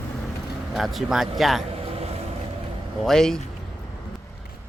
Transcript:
At si Matcha. Okay.